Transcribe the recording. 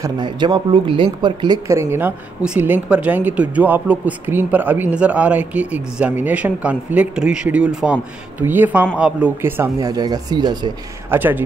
करना है। जब आप लोग लिंक पर क्लिक करेंगे ना, उसी लिंक पर जाएंगे तो जो आप लोग को स्क्रीन पर अभी नज़र आ रहा है कि examination conflict reschedule form, तो ये फॉर्म आप लोगों के सामने आ जाएगा सीधा से। अच्छा जी।